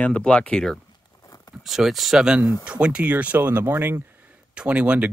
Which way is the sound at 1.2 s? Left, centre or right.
Left.